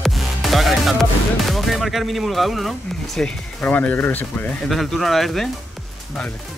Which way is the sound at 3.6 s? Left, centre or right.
Left.